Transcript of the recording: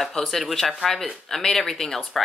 I posted, which I made everything else private.